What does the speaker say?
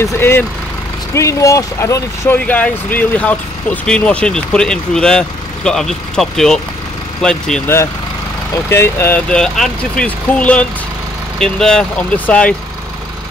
Is in. Screen wash, I don't need to show you guys really how to put screen wash in, just put it in through there. I've just topped it up, plenty in there. Okay, the antifreeze coolant in there on this side.